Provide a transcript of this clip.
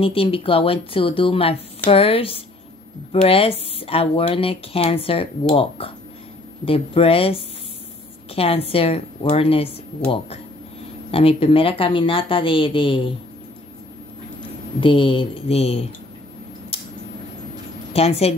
Anything because I went to do my first breast awareness cancer walk. The breast cancer awareness walk. Mi primera caminata de cáncer.